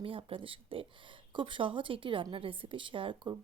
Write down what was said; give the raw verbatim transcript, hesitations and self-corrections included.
আমি আপনাদের সাথে খুব সহজ একটি রান্নার রেসিপি শেয়ার করব।